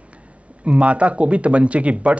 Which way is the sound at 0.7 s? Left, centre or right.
Right.